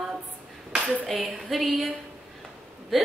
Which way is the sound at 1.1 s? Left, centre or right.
Centre.